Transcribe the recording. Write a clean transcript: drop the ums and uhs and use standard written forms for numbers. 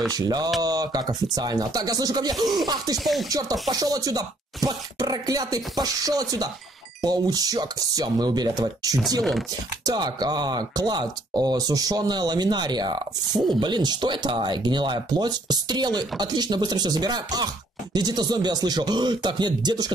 Ля, как официально. Так, я слышу ко мне. Ах ты ж паук чертов, пошел отсюда. Проклятый, пошел отсюда. Паучок. Все, мы убили этого чудилу. Так, клад, сушеная ламинария. Фу, блин, что это? Гнилая плоть. Стрелы. Отлично, быстро все забираем. Ах, где-то зомби я слышал. Так, нет, дедушка.